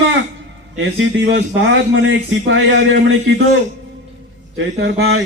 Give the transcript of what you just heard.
80 દિવસ બાદ મને એક સિપાહી આવ્યો, એમણે કીધું, ચૈતરભાઈ.